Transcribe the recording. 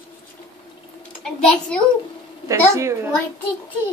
Dasu. Dasu.